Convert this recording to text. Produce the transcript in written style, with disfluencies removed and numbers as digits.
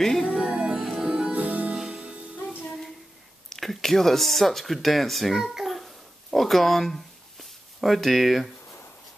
Good girl, that's such good dancing. All gone. Oh dear.